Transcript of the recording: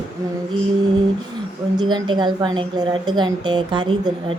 ಒಂಜಿ 1 ಗಂಟೆಗ್ ಅಲ್ಪ ಆಂಡ ಎಂಕ್ಲೆ 2 ಗಂಟೆ ಕರಿದ್.